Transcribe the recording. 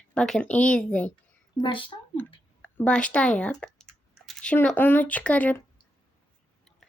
Bakın, iyi izleyin. Baştan mı? Baştan yap. Şimdi onu çıkarıp.